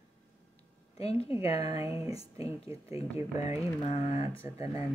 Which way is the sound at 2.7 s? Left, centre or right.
Centre.